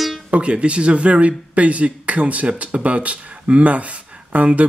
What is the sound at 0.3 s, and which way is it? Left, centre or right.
Speech, right.